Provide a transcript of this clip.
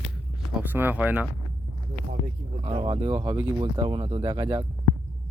সবসময় হয় না, হবে কি বলতে আর আদৌ হবে কি বলতে পারবো না, তো দেখা যাক।